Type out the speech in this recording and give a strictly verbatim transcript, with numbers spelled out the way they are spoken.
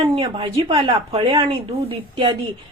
भाजीपाला, फळे आणि दूध इत्यादी.